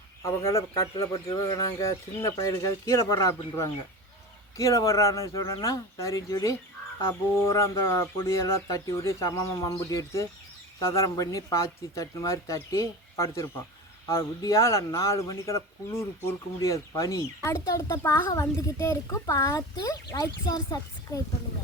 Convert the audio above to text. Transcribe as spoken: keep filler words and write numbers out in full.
அவங்கெல்லாம் கட்டில் படுத்துருவாங்க. நாங்கள் சின்ன பயலுகள் கீழே படுறா அப்படின்றாங்க. கீழே படுறான்னு சொன்னோன்னா சரின்னு சொல்லி பூரா அந்த பொடியெல்லாம் தட்டி விட்டு சமமாக மம்புட்டி எடுத்து சதுரம் பண்ணி பாத்தி தட்டு மாதிரி தட்டி படுத்திருப்போம். அது விடியால நாலு மணிக்கெல்லாம் குளிர் பொறுக்க முடியாது, பனி. அடுத்தடுத்த பாகம் வந்துக்கிட்டே இருக்கும். பார்த்து like, share, subscribe பண்ணுங்கள்.